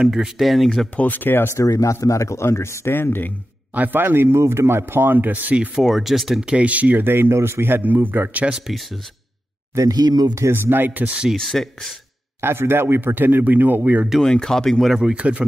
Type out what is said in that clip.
Understandings of Postchaos Theory mathematical understanding. I finally moved my pawn to c4 just in case she or they noticed we hadn't moved our chess pieces. Then he moved his knight to c6. After that, we pretended we knew what we were doing, copying whatever we could from